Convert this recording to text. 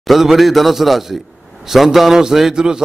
తదుపరి ధనుసు రాశి. సంతానం, స్నేహితులు.